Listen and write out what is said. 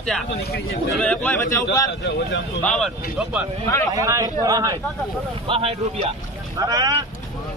હવે એક હોય 50 ઉપર 52, 54, 60, 62, 62 રૂપિયા.